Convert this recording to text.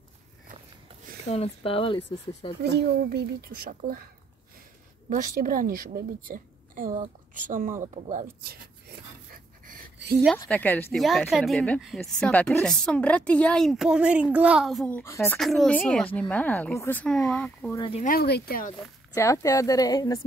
Kao naspavali su se sad. Vidi ovu bebicu šakla. Baš ti braniš bebice. Evo ovako ću samo malo po glavici. Ja, Šta kažeš ti, Vukašina ja kad im bebe? Jesu sa simpatične? prsom, brate, ja im pomerim glavu. Pa su Skroz ovako. nežni, mali. Koliko samo ovako uradim. Evo ga i Teodor. Ćao, Teodore.